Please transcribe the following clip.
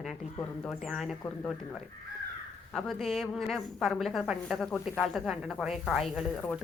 ഈ കുറുന്തോട്ടി, ആനക്കുറുന്തോട്ടി എന്ന് പറയും. അപ്പോൾ ഇതേ ഇങ്ങനെ പറമ്പിലൊക്കെ പണ്ടൊക്കെ കുട്ടിക്കാലത്തൊക്കെ കണ്ടിട്ടുണ്ട് കുറേ കായ്കൾ റോട്ട്.